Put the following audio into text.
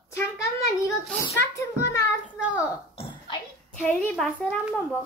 잠깐만, 이거 똑같은 거 나왔어. 젤리 맛을 한번 먹어.